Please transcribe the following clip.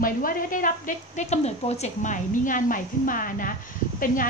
หมายถึงว่าได้กำเนิดโปรเจกต์ใหม่มีงานใหม่ขึ้นมานะเป็นงาน